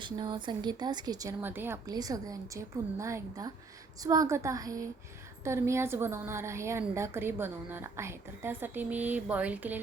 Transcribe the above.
कृष्ण संगीतास किचनमध्ये आपले सगळ्यांचे पुन्हा एकदा स्वागत आहे. तर मी आज बनवणार आहे अंडा करी बनवणार आहे. तर त्यासाठी मी बॉईल केलेले.